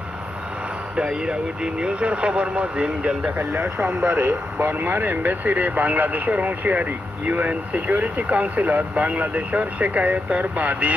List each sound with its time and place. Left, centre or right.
0.9 s speech: centre
3.3 s speech: right